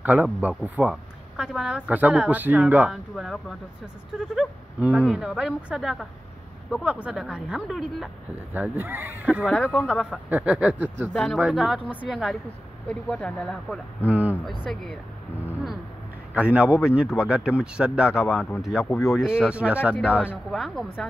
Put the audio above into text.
Kalabba kufa. Kati bano abasirikale Kasago kusinga. Abantu bano abakuba abantu tutututu, bagenda bali mu kusadaka. Bwekuba kusadaka, alhamdulillah. Kati balabeko nga bafa dano kugamba tumusibye ng'ali ku headquarter ndala akola. Okitegeera? Kati nabo bennyini tubagatte mu kisaddaaka abantu nti yakubye oli essasi yasaddaasa. Tubagattire wano kubanga omusango.